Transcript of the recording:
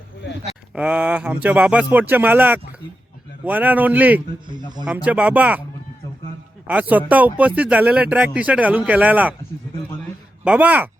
आमच्या बाबा स्पोर्टचे मालक, one and only आमचे बाबा आज स्वतः उपस्थित झालेले track T shirt घालून खेळायला. बाबा.